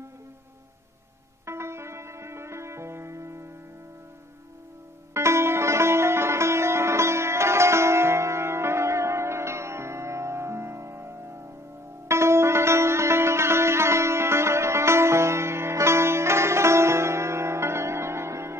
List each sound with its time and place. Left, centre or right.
1.4 s music: right
5.1 s sitar: right